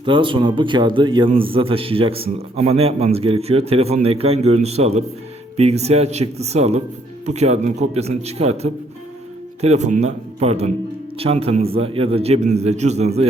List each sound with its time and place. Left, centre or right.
0.0 s a man's voice: right